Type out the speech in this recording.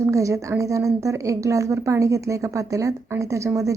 घ्यायचेत आणि त्यानंतर एक ग्लासभर पाणी घेतलं एका पातेल्यात आणि त्याच्यामध्ये.